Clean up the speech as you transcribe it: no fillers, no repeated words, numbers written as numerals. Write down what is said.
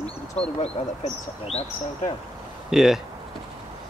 You could have tied a rope round that fence up there and abseiled down. Yeah.